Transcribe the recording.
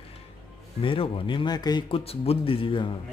मेरे को नहीं, मैं कहीं कुछ बुद्धिजीवी हाँ।